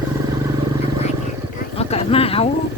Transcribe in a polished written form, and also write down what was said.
อากาศหนาว